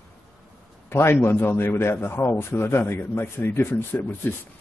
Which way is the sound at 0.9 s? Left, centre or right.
Left.